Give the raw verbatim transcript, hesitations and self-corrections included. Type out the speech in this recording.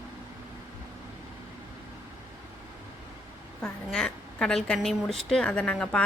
பாருங்கள், கடல் கண்ணி முடிச்சுட்டு அதை நாங்கள் பா.